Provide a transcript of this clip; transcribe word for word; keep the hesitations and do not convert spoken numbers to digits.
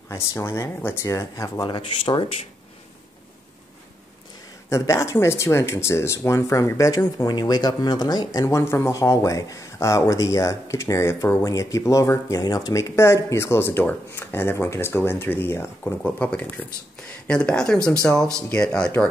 High ceiling there, lets you have a lot of extra storage. Now the bathroom has two entrances, one from your bedroom for when you wake up in the middle of the night, and one from the hallway uh, or the uh, kitchen area for when you have people over. You know, you don't have to make a bed, you just close the door, and everyone can just go in through the uh, quote-unquote public entrance. Now the bathrooms themselves, you get uh, dark